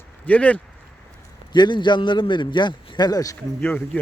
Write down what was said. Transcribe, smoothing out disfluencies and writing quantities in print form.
Gelin. Gelin canlarım benim. Gel. Gel aşkım. Gel gel.